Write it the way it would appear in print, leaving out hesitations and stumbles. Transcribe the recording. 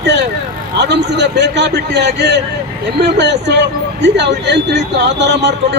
ಆಗಮಿಸಿದ ಬೇಕಾಬಿಟ್ಟಿಯಾಗಿ MMS ಈಗ ಅವ್ರಿಗೆ ಏನ್ ತಿಳಿತು ಆ ತರ ಮಾಡ್ಕೊಂಡು.